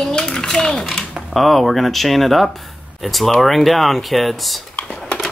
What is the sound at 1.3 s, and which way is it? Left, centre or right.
Speech, centre.